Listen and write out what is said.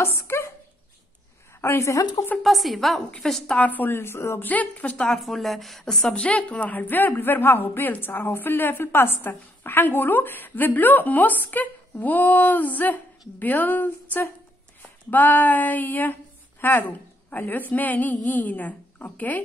Mosque. راني فهمتكم في ال passive وكيفاش تعرفوا ال object، كيفاش تعرفوا ال subject، وين راه ال verb. ال verb ها هو built، راهو في ال past. راح نقولوا the blue mosque was built by هذو العثمانيين، okay.